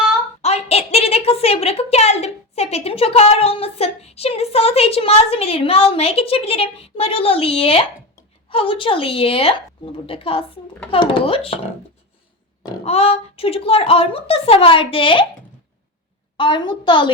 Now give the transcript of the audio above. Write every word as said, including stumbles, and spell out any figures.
Ay, etleri de kasaya bırakıp geldim. Sepetim çok ağır olmasın. Şimdi salata için malzemelerimi almaya geçebilirim. Marul alayım. Havuç alayım. Bunu burada kalsın. Havuç. Aa, çocuklar armut da severdi. Armut da alayım.